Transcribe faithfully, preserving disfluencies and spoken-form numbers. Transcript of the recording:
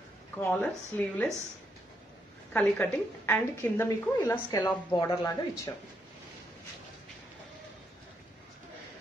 Caller, sleeveless, కలీ cutting and కింద మీకు ఇలా స్కెలాప్ బార్డర్ లాగా ఇచ్చారు.